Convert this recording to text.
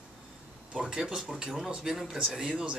¿Por qué? Pues porque unos vienen precedidos de